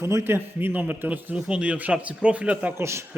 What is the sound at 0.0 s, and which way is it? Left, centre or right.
Speech, right.